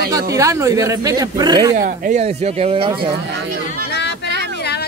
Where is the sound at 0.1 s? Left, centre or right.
Centre.